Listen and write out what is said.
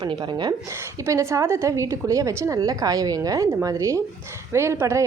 பண்ணி பாருங்கள். இப்போ இந்த சாதத்தை வீட்டுக்குள்ளேயே வச்சு நல்லா காய வைங்க. இந்த மாதிரி வெயில் படுற.